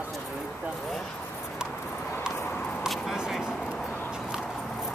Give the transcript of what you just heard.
3-6.